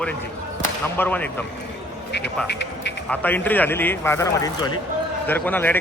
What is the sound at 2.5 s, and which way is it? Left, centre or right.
Speech, left.